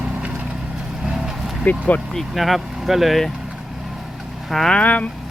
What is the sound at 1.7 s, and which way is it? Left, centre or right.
Speech, left.